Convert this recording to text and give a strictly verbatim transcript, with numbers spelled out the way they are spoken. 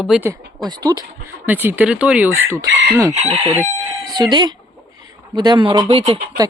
Робити ось тут, на цій території, ось тут. Ну, виходить, сюди будемо робити так,